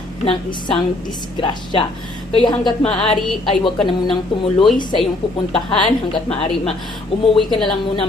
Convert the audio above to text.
ng isang disgrasya. Kaya hanggat maaari ay huwag ka na munang tumuloy sa iyong pupuntahan, hanggat maaari umuwi ka na lang muna.